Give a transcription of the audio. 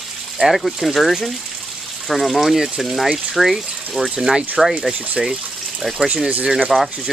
Adequate conversion from ammonia to nitrate, or to nitrite, I should say. The question is, is there enough oxygen?